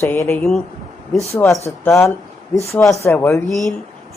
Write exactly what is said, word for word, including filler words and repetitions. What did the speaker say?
செயலையும் விசுவாசத்தால், விசுவாச வழியில்.